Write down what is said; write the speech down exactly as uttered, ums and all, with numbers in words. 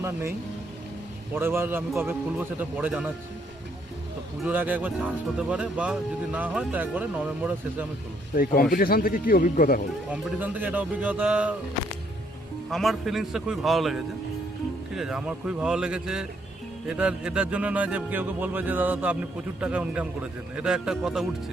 নেই, পরের বার আমি কবে খুলবো সেটা পরে জানাচ্ছি। তো পুজোর আগে একবার চান্স হতে পারে, বা যদি না হয় তো একবারে নভেম্বরের শেষে আমি খুলবো। তো এই কম্পিটিশন থেকে কি অভিজ্ঞতা হলো? কম্পিটিশান থেকে এটা অভিজ্ঞতা, আমার ফিলিংসটা খুবই ভালো লেগেছে, ঠিক আছে, আমার খুবই ভালো লেগেছে। এটার এটার জন্য নয় যে কেউ কেউ বলবে যে দাদা তো আপনি প্রচুর টাকা ইনকাম করেছেন, এটা একটা কথা উঠছে।